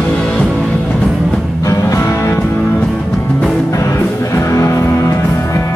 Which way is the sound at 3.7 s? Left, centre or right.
Left.